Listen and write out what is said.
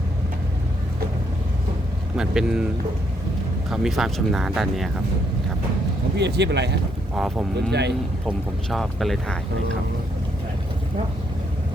เหมือนเป็นเขามีความชำนาญด้านเนี้ยครับครับ ของพี่อาชีพอะไรฮะ อ๋อผม สนใจ ผมชอบก็เลยถ่ายเลยครับ ครับ.